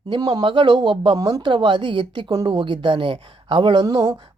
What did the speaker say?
ನಿಮ್ಮ ಮಗಳು ಒಬ್ಬ ಮಂತ್ರವಾದಿ ಎತ್ತಿಕೊಂಡು ಹೋಗಿದ್ದಾನೆ. ಅವಳನ್ನು.